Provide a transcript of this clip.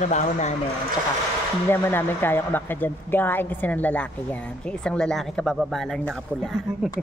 Trabaho namin. Tsaka hindi naman namin kaya umakyat dyan. Gawain kasi ng lalaki yan. Kaya isang lalaki kabababa lang nakapula.